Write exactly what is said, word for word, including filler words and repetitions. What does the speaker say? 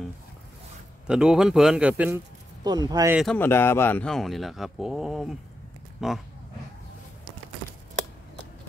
ถ้าดูเพลินๆก็เป็นต้นไผ่ธรรมดาบ้านเฮานี่แหละครับผม เนาะ